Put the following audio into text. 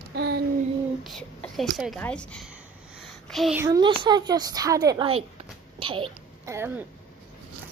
And okay, so guys, okay, unless I just had it like, okay.